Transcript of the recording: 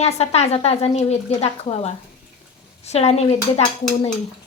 असा ताजा ताजा नैवेद्य दाखवावा, शिळा नैवेद्य दाखवू नये.